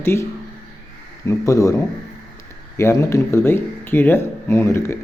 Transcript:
230 வரும். 230 பை கீழே 3 இருக்குது.